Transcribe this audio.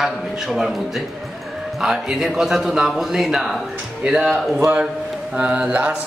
থাকবে সবার মধ্যে। আর এদের কথা তো না বললেই না, এরা ওভার লাস্ট।